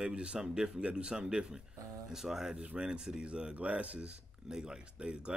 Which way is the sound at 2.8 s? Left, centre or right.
Centre.